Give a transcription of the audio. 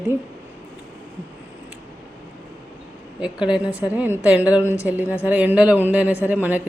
ఎక్కడైనా సరే, ఎంత ఎండలో నుంచి వెళ్ళినా సరే, ఎండలో ఉండైనా సరే మనకి.